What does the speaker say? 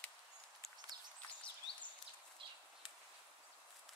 (no speech)